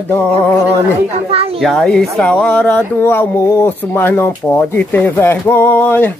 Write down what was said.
Doni. Já está a hora do almoço, mas não pode ter vergonha.